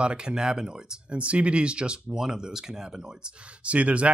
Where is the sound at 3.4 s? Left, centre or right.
Right.